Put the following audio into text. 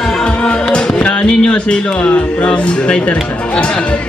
Nino Asilo from Taytay Rizal.